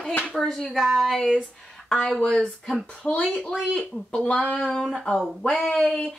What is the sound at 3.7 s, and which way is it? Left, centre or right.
Speech, centre.